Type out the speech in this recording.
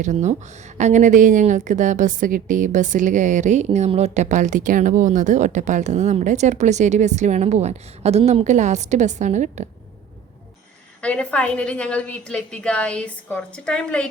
അങ്ങനെ ദേ ഞങ്ങൾക്കിതാ ബസ് കിട്ടി. ബസ്സിൽ കയറി ഇനി നമ്മൾ ഒറ്റപ്പാലത്തേക്കാണ് പോകുന്നത്. ഒറ്റപ്പാലത്ത് നിന്ന് നമ്മുടെ ചെർപ്പുളശ്ശേരി ബസ്സിൽ വേണം പോകാൻ. അതും നമുക്ക് ലാസ്റ്റ് ബസ്സാണ് കിട്ടുക. അങ്ങനെ ഫൈനലി ഞങ്ങൾ വീട്ടിലെത്തി ഗൈസ്. കുറച്ച് ടൈം ലേറ്റ്.